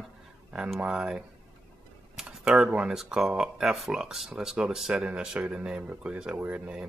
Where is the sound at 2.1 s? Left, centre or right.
Centre.